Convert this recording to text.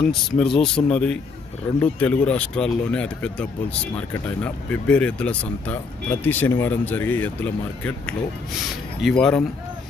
Friends, మీరు చూస్తున్నది రెండు తెలుగు రాష్ట్రాల్లోనే అతిపెద్ద బుల్స్ మార్కెట్ అయిన పెబ్బేరు ఎద్దుల సంత. ప్రతి శనివారం జరిగే ఎద్దుల మార్కెట్లో ఈ వారం